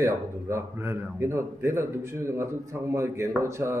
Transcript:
ཡག་པོ་འདུག་ར། རེད་རེད། ཡིན་ནའང་དེ་ལ་སྡུག་ཤོས་ང་ཚོ་ཚང་མ་རྒན་གོག་ཆགས།